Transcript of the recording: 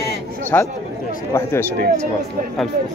شحال؟ 21 تبارك الله.